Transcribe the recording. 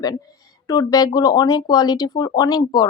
টুট ব্যাগগুলো অনেক কোয়ালিটিফুল, অনেক বড়।